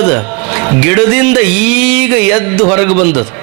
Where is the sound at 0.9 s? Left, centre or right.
Centre.